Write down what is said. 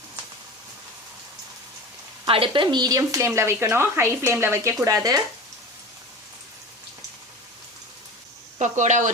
அடுப்பு மீடியம் ஃப்ளேமில் வைக்கணும், ஹை ஃப்ளேமில் வைக்கக்கூடாது. பக்கோடா ஒரு